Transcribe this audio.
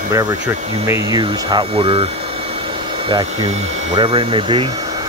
Whatever trick you may use, hot water, vacuum, whatever it may be.